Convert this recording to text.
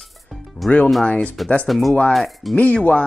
Real nice, but that's the MIUI.